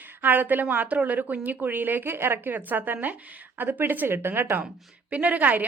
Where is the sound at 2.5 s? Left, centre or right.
Right.